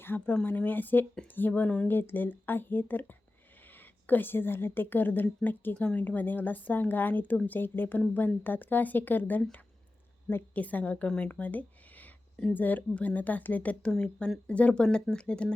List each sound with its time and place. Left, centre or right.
0.0 s a woman's voice: left
10.5 s a woman's voice: left
13.9 s speech: centre